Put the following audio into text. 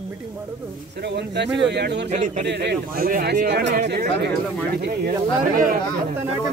Meeting ಮಾಡೋದು.